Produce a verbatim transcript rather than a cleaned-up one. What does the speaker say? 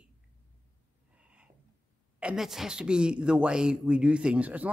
And that has to be the way we do things. It's not.